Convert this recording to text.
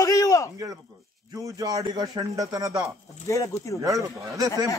ಹಿಂಗ್ ಹೇಳ್ಬೇಕು. ಜೂಜಾಡಿಗ ಷಂಡತನದ ಹೇಳ್ಬೇಕು, ಅದೇ ಸೇಮ್.